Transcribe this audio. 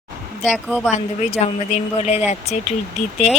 দেখো বান্ধবীর জন্মদিন বলে যাচ্ছে ট্রিট দিতে।